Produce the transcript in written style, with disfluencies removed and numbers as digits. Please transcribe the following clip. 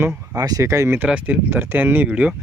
असे काही मित्र असतील तर त्यांनी व्हिडिओ.